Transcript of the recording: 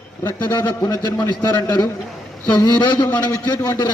రక్తదాత పునర్జన్మనిస్తారంటారు. So ఈ రోజు మనం ఇచ్చేటువంటి